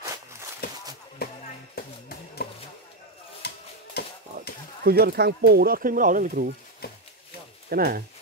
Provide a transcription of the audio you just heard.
គ្រូយន្តខាងពោអត់ឃើញមកដល់ទេលោកគ្រូកណា។